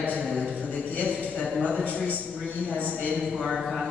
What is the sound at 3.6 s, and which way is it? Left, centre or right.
Speech, centre.